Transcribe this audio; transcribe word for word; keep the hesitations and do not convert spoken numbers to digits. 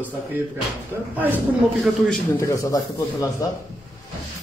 Ăsta, că e prea multă. Hai să punem o picătură și dintre asta, dacă tot l-ați dat.